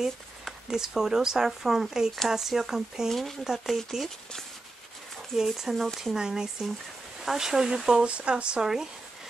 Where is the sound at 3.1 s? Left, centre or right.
Centre.